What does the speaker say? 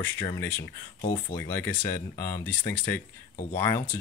Germination, hopefully. Like I said, these things take a while to